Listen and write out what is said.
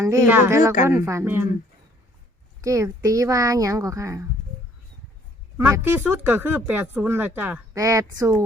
ที่ จ้ะ แต่ละคนฝัน แม่น เจ๊ตีว่าหยังก็ค่ะ มักที่สุดก็คือ 80ละจ้ะ 80